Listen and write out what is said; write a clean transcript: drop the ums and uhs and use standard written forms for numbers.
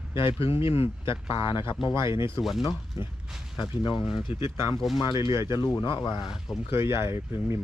ย้ายผึ้งมิมจากป่านะครับ มาไว้ในสวนเนาะนี่ถ้าพี่น้องที่ติดตามผมมาเรื่อยๆจะรู้เนาะว่าผมเคยย้ายผึ้งมิม